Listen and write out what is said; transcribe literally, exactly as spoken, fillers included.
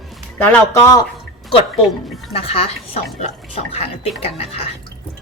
แล้วเราก็กดปุ่มนะคะสองสองครั้งติดกันนะคะ